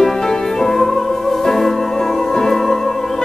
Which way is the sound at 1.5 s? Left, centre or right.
Centre.